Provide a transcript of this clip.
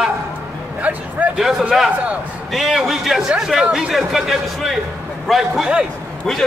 I just read That's a lie. Then we just cut that to shreds right quick. Hey. We just.